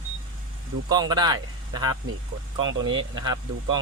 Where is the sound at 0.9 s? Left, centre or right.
Centre.